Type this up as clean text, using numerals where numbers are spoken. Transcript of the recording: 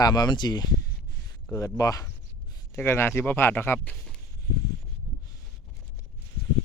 ตามว่ามันสิ เกิดบ่ แต่ก็น่าสิบ่พลาดนะครับ